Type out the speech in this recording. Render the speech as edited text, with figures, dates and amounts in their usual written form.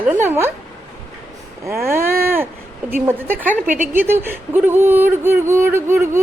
না মা। হ্যাঁ, ডিম ভাজাটা খায় না, পেটে গিয়ে তো গুড় গুড় গুড় গুড় গুড়।